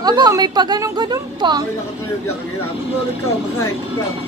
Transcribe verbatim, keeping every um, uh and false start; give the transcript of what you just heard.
Aba, may paganon-ganon pa. Ay, nakatayo diyan kanina. Bumalik ka, masahe ka.